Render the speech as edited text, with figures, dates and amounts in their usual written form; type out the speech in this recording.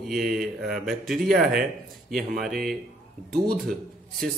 ये बैक्टीरिया है ये हमारे दूध से।